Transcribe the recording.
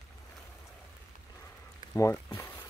Ouais.